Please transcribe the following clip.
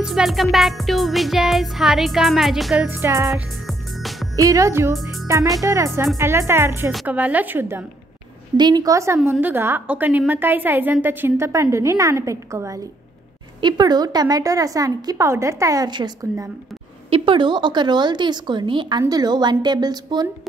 Welcome back to Vijay's Harika magical stars. ఈరోజు tomato రసం ఎలా తయారు చేసుకోవాలో చూద్దాం. దీనికోసం ముందుగా ఒక నిమ్మకాయ సైజ్ అంత చింతపండుని నానబెట్టుకోవాలి. ఇప్పుడు టమాటో రసానికి పౌడర్ తయారు చేసుకుందాం. ఇప్పుడు ఒక రోల్ తీసుకొని అందులో 1 టేబుల్ స్పూన్.